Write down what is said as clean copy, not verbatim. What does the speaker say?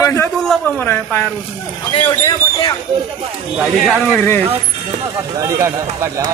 थंयच उरलो पळय मरे पांयार वचून. गाडी काड मरे, गाडी काड.